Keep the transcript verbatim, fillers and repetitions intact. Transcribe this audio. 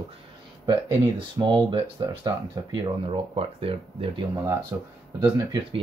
But any of the small bits that are starting to appear on the rockwork, they're, they're dealing with that. So there doesn't appear to be